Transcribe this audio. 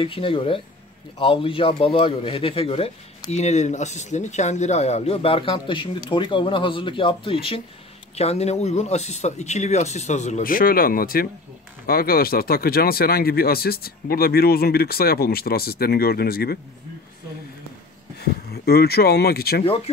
Zevkine göre, avlayacağı balığa göre, hedefe göre iğnelerin, asistlerini kendileri ayarlıyor. Berkant da şimdi torik avına hazırlık yaptığı için kendine uygun asist, ikili bir asist hazırladı. Şöyle anlatayım. Arkadaşlar, takacağınız herhangi bir asist, burada biri uzun biri kısa yapılmıştır asistlerin, gördüğünüz gibi. Ölçü almak için. Yok.